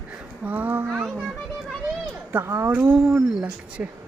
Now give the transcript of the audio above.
দারুণ লাগছে।